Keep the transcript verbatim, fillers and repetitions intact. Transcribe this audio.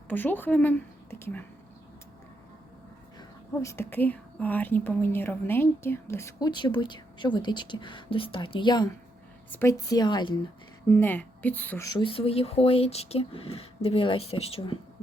Пожухлими такими. Ось такі гарні повинні, ровненькі, блискучі бути, що водички достатньо. Я спеціально не підсушую свої хоєчки. Дивилася, що